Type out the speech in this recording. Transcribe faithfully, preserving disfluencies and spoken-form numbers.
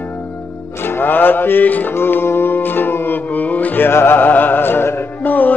Hatiku buyar.